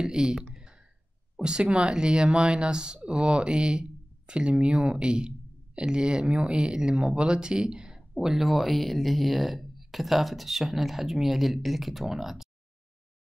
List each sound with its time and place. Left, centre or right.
0.0 s speech: centre
8.1 s speech: centre